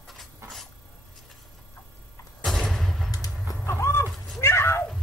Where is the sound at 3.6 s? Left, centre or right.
Left.